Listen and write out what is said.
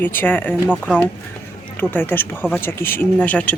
Wiecie, mokrą. Tutaj też pochować jakieś inne rzeczy.